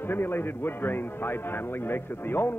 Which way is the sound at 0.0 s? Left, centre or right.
Left.